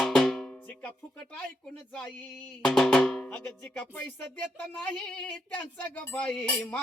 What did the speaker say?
जिका फुकट ऐकून जाई, अग जिका पैसा देत नाही त्यांचा ग बाई.